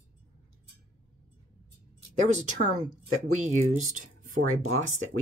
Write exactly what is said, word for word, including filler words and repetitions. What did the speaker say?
There was a term that we used for a boss that we